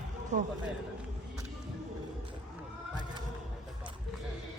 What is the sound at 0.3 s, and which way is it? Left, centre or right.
Speech, centre.